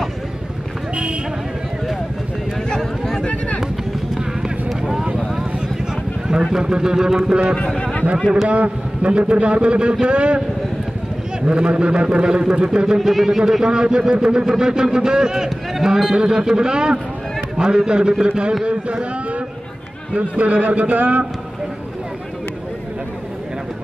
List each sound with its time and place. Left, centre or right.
2.8 s a sound: centre
3.3 s vehicle: left
4.4 s run: centre
6.2 s speech: centre
8.5 s a man's voice: right
11.4 s a man's voice: right
13.0 s a man's voice: centre
15.7 s a sound: centre
16.2 s a man's voice: centre
18.6 s a sound: right
20.2 s a man's voice: right